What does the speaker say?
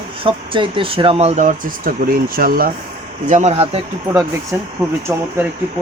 সবচাইতে সেরা মাল দেওয়ার চেষ্টা করি ইনশাল্লাহ। যে আমার হাতে একটি প্রোডাক্ট দেখছেন, খুবই চমৎকার একটি।